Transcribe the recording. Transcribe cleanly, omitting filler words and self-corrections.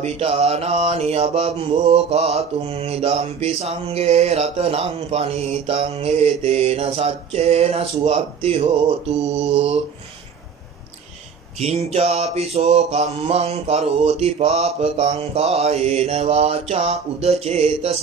Abhiṭhānāni abhabbo kātuṃ, idampi saṅghe ratanaṃ paṇītaṃ, etena saccena suvatthi hotu. Kiñcāpi so kammaṃ karoti pāpakaṃ, kāyena vācā uda cetasā.